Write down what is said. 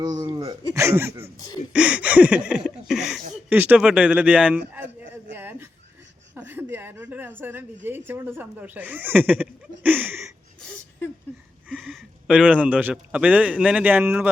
ഇഷ്ടപ്പെട്ടോ ഇതിൽ ധ്യാൻ? ധ്യാനോട്ടിന് അവസാനം വിജയിച്ചുകൊണ്ട് സന്തോഷമായി. ഒരുപാട് സന്തോഷം. അപ്പോൾ ഇത് ഇന്ന് തന്നെ ധ്യാനോട്.